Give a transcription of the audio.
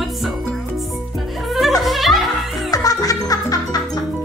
It's so gross.